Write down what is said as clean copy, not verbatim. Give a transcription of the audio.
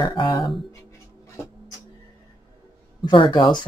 Virgo.